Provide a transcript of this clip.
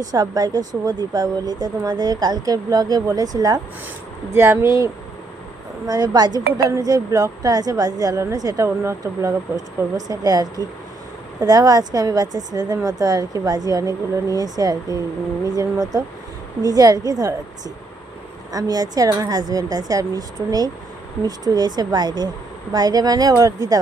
সবাইকে শুভ দীপাবলি। তো তোমাদের কালকের ব্লগে বলেছিলাম যে আমি মানে বাজি ফোটানো যে ব্লগটা আছে, বাজি জ্বালানো, সেটা অন্য একটা ব্লগে পোস্ট করবো, সেটাই আর কি। তো দেখো আজকে আমি বাচ্চা ছেলেদের মতো আর কি বাজি অনেকগুলো নিয়ে এসে আর কি নিজের মতো নিজে আর কি ধরাচ্ছি। আমি আছি আর আমার হাজব্যান্ড আছে, আর মিষ্টু নেই, মিষ্টু গেছে বাইরে, বাইরে মানে ওর দিদা।